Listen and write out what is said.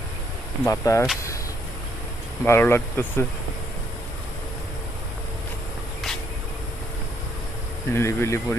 বাতাস ভালো লাগতেছে, নিরিবিলি।